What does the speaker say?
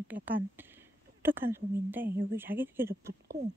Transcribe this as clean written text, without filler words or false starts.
약간 독특한 솜인데 여기 자기들끼리도 붙고.